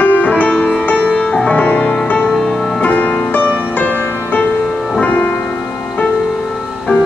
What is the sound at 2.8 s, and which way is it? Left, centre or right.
Music, left.